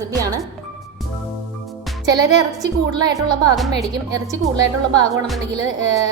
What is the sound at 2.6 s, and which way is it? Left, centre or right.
Speech, centre.